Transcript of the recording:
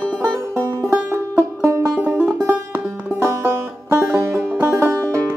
(no speech)